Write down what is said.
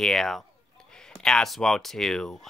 Here as well too.